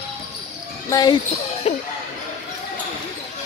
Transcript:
Mate.